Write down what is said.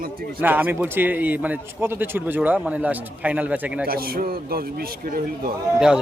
না, আমি বলছি এই মানে কততে ছুটবে জোড়া, মানে লাস্ট ফাইনাল বেচা কিনা কেমন? 410-20 করে হলে দেওয়া যাবে। দেওয়া।